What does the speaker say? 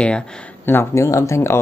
Để lọc những âm thanh ồn.